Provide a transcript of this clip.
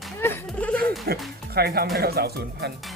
ใครทำไดโนเสาร์สูญพันธุ์